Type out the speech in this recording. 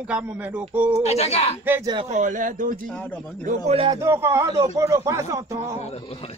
Ka mɔ mɛ ɖokpó. É jɛ xɔ lɛ́ɛ dó jí. Lobo lɛ́ dó xɔ ɔ́ ɖokpó ɖokpó azɔn tɔn.